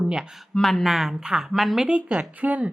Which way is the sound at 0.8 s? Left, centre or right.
Centre.